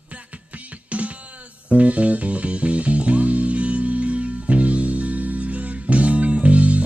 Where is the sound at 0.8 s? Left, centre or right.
Right.